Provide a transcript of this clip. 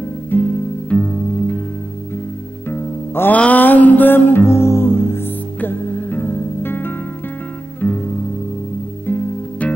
Ando en busca.